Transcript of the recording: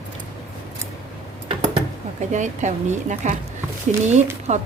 เราก็ได้แถวนี้นะคะ ทีนี้พอ